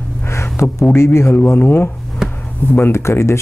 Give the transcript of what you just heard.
તો પૂડી બી હલવાનું બંધ કરી દેશે.